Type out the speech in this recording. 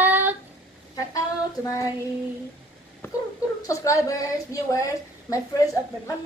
Shout out to my subscribers, viewers, my friends of my mommy.